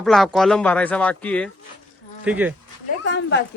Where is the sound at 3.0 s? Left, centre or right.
Left.